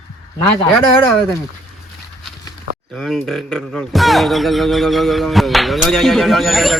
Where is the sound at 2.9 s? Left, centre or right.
Centre.